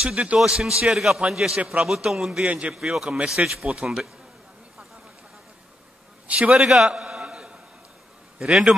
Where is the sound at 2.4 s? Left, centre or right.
Right.